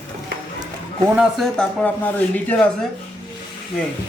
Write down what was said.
কোন আছে, তারপর আপনার ওই লিটার আছে। এই।